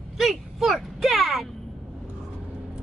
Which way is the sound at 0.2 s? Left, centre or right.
Centre.